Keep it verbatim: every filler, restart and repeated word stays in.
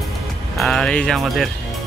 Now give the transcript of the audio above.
আর এই যে আমাদের।